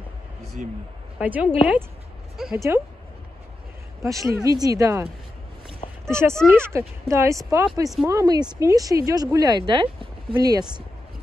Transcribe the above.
Зимний. Пойдем гулять? Пойдем? Пошли, веди, да. Ты сейчас с Мишкой, да, и с папой, и с мамой, и с Мишей идешь гулять, да? В лес.